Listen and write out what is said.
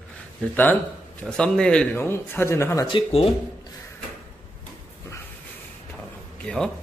일단 제가 썸네일용 사진을 하나 찍고 바로 볼게요.